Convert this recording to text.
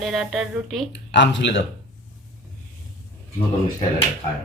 আটার রুটি। আম ছুলে দাও, নতুন স্টাইল এটা খায়।